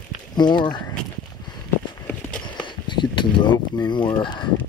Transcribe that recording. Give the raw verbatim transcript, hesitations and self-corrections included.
More. Let's get to the opening where.